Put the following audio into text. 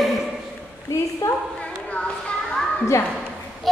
¿Listo? Ya.